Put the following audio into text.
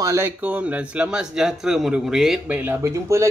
Assalamualaikum dan selamat sejahtera murid-murid. Baiklah, berjumpa lagi.